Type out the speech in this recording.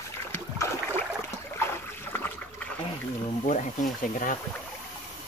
Ini lumpur anjing masih gerak.